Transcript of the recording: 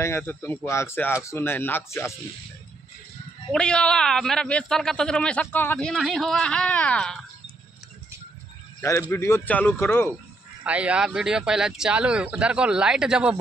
तो तुमको आँख से आंसू नहीं, नाक से आंसू निकलेगा। उड़ी बाबा, मेरा 20 साल का तजुर्बा ऐसा कभी नहीं हुआ है। अरे वीडियो चालू करो। आया वीडियो पहले चालू, उधर को लाइट जब।